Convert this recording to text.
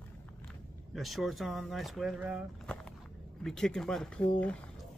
Got shorts on, nice weather out. Be kicking by the pool.